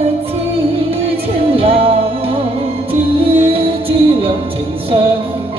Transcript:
知青樓，知知兩情相。